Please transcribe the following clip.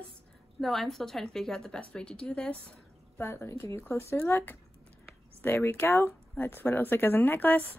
Though I'm still trying to figure out the best way to do this, but let me give you a closer look. So there we go. That's what it looks like as a necklace.